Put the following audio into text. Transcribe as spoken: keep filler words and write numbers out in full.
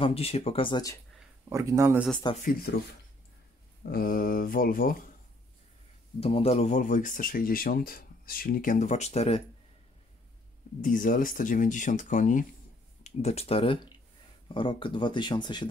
Wam dzisiaj pokazać oryginalny zestaw filtrów Volvo do modelu Volvo X C sześćdziesiąt z silnikiem dwa cztery diesel sto dziewięćdziesiąt koni D cztery, rok dwa tysiące siedemnasty.